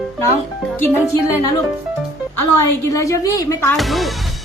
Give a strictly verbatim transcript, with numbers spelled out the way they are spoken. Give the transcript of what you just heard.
น้องกินทั้งชิ้นเลยนะลูก อร่อยกินเลยเชื่อพี่ไม่ตายหรอกลูก